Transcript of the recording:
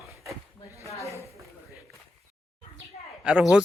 अरे हो.